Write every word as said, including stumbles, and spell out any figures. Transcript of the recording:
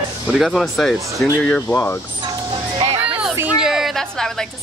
What do you guys want to say? It's junior year vlogs. Hey, I'm a senior. That's what I would like to